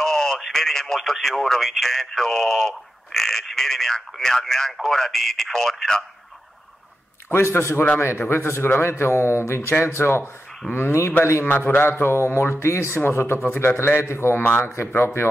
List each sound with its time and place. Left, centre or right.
0.0 s radio: centre
0.4 s speech: centre
7.2 s a man's voice: left
9.8 s a man's voice: left
12.0 s a man's voice: left
14.9 s a man's voice: left